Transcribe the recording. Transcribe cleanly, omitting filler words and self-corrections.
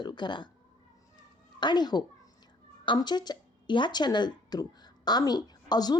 करा. आणि हो, आमच्या ह्या चॅनल थ्रू आम्ही अजून.